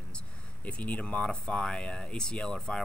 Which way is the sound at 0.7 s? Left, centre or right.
Left.